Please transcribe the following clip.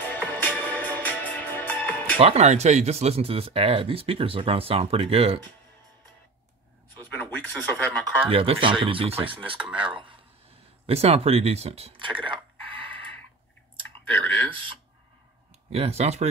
Well, I can already tell you, just listen to this ad. These speakers are going to sound pretty good. So it's been a week since I've had my car. Yeah, they sound pretty decent. Replacing this Camaro. They sound pretty decent. Check it out. There it is. Yeah, sounds pretty